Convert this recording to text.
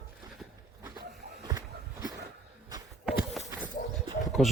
Покажу.